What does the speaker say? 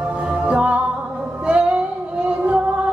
Don't they know?